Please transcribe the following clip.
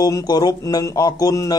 មគោរពនិងអរគុណ។